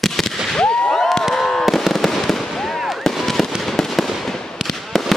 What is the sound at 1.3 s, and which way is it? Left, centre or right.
Fireworks, centre.